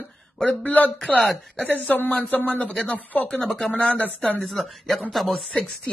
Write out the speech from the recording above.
What the bloodclaat? That is some man don't forget no fucking up because I don't understand this. You know. You come talk about sex tape.